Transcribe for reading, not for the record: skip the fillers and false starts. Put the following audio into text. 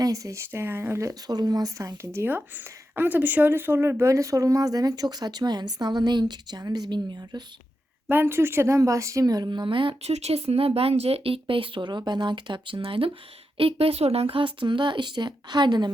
Neyse işte yani öyle sorulmaz sanki diyor. Ama tabii şöyle sorulur böyle sorulmaz demek çok saçma yani. Sınavda neyin çıkacağını biz bilmiyoruz. Ben Türkçeden başlayayım yorumlamaya. Türkçesinde bence ilk 5 soru, ben A kitapçığındaydım. İlk 5 sorudan kastım da işte her deneme.